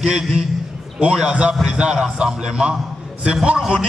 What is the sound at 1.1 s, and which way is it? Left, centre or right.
A man's voice, centre.